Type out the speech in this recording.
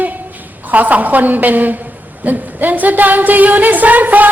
ขอสองคนเป็น จะดังจะอยู่ในแสงไฟ